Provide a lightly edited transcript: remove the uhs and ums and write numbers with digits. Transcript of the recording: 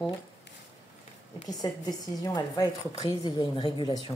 Et puis cette décision, elle va être prise et il y a une régulation.